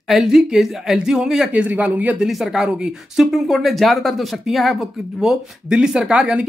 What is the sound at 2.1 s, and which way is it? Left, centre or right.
Speech, centre.